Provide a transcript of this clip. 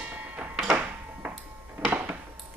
(no speech)